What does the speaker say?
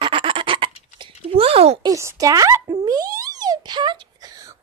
Whoa, is that me and Patrick?